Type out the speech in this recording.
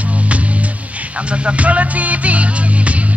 I'm not a color TV.